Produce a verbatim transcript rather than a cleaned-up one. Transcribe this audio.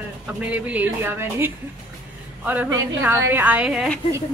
अपने लिए भी ले लिया मैंने। और अब हम यहाँ पे आए हैं।